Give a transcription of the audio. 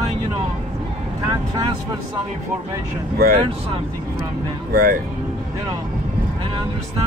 You know, transfer some information, learn something from them. Right. You know, and understand.